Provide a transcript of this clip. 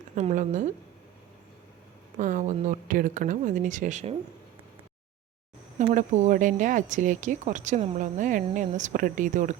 നമ്മളൊന്ന് മാവൊന്ന് ഉരുട്ടിയെടുക്കണം. അതിന് ശേഷം നമ്മുടെ പൂവടേന്റെ അച്ചിലേക്ക് കുറച്ച് നമ്മളൊന്ന് എണ്ണയൊന്ന് സ്പ്രെഡ് ചെയ്ത് കൊടുക്കുക.